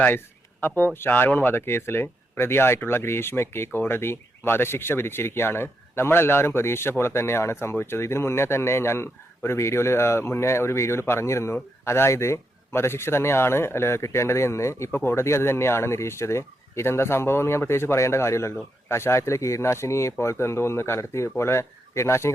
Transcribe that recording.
Guys, അപ്പോൾ ഷാരോൺ വധക്കേസിൽ പ്രതിയായിട്ടുള്ള ഗ്രീഷ്മയ്ക്ക് കോടതി വധശിക്ഷ വിധിച്ചിരിക്കുകയാണ്. നമ്മളെല്ലാവരും പ്രതീക്ഷ പോലെ തന്നെയാണ് സംഭവിച്ചത്. ഇതിനു മുന്നേ തന്നെ ഞാൻ ഒരു വീഡിയോയിൽ പറഞ്ഞിരുന്നു, അതായത് വധശിക്ഷ തന്നെയാണ് കിട്ടേണ്ടത് എന്ന്. ഇപ്പോൾ കോടതി അത് തന്നെയാണ് നിരീക്ഷിച്ചത്. ഇതെന്താ സംഭവം എന്ന് ഞാൻ പ്രത്യേകിച്ച് പറയേണ്ട കാര്യമില്ലല്ലോ. കഷായത്തിലെ കീടനാശിനി പോലത്തെ എന്തോ ഒന്ന് കലർത്തി പോലെ കീടനാശിനി.